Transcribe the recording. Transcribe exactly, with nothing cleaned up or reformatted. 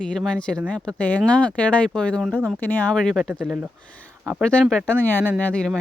തീരുമാനിച്ചിരുന്നത്. അപ്പോൾ തേങ്ങ കേടായി പോയതുകൊണ്ട് നമുക്കിനി ആ വഴി പറ്റത്തില്ലല്ലോ. അപ്പോഴത്തേനും പെട്ടെന്ന് ഞാൻ എന്നാ തീരുമാനിച്ചു.